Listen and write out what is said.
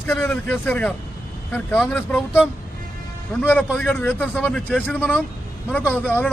లేదు కేసీఆర్ గారు. కానీ కాంగ్రెస్ ప్రభుత్వం 2017 వేతన సవరణ చేసింది. మనకు ఆల్రెడీ.